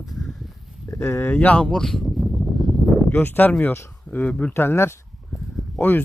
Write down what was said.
Yağmur göstermiyor bültenler. O yüzden.